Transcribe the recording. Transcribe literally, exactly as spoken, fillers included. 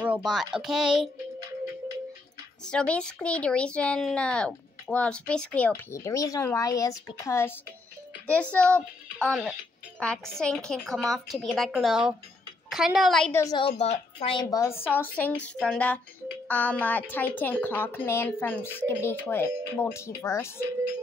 Robot, okay? So basically the reason, uh, well, it's basically O P. The reason why is because this little um back thing can come off to be like a little, kind of like those little bu- flying buzzsaw things from the um uh, Titan Clockman from Skibidi Toilet Multiverse.